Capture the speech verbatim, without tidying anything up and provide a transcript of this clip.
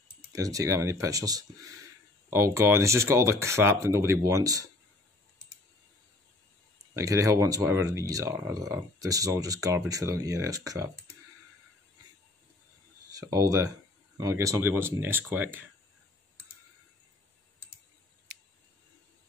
Doesn't take that many pictures. All gone. It's just got all the crap that nobody wants. Like, who the hell wants whatever these are? This is all just garbage for them. Yeah, that's crap. So all the... Well, I guess nobody wants Nesquik.